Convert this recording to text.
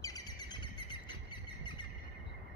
(no speech)